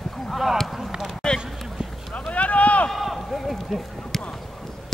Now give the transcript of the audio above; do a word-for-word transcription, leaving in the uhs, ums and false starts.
Kurwa, kurwa. Brawo, Jaro!